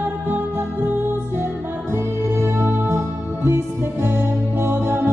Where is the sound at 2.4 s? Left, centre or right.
Right.